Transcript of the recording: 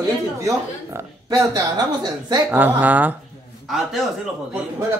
Bien sintió. Pero te agarramos en seco. Ajá. A Teo sí lo jodimos.